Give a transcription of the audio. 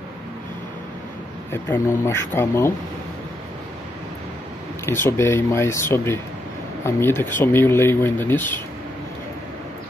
É para não machucar a mão. Quem souber aí mais sobre a mida, que sou meio leigo ainda nisso.